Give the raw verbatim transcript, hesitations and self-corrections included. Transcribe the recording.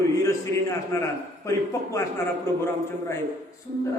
वीरश्रीने असणारा, परिपक्व असणारा प्रभू रामचंद्र आहे. सुंदर.